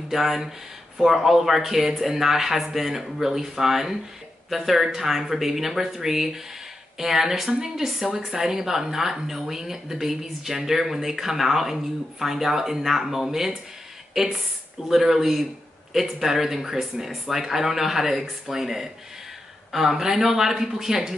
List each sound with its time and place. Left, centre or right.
0.1 s speech: centre